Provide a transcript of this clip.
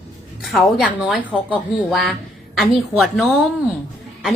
เขาอย่างน้อยเขาก็ฮู้ว่า อันนี้ขวดนม อัน